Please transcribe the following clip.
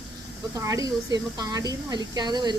അപ്പോൾ card use ചെയ്യുമ്പോൾ കാർഡിൽ നിന്ന് വലിക്കാതെ.